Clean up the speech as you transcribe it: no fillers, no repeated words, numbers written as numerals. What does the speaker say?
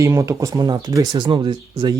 Мотокосмонавти. Дивися, знову десь.